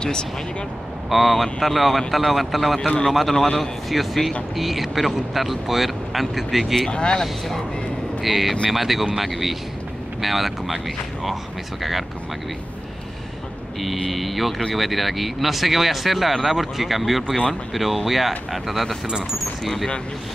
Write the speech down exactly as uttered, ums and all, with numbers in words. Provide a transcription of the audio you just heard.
Vamos a aguantarlo, aguantarlo, aguantarlo, aguantarlo. Lo mato, lo mato, sí o sí. Y espero juntar el poder antes de que eh, me mate con Magby. Me va a matar con Magby. Oh, me hizo cagar con Magby. Y yo creo que voy a tirar aquí. No sé qué voy a hacer, la verdad, porque cambió el Pokémon. Pero voy a, a tratar de hacer lo mejor posible.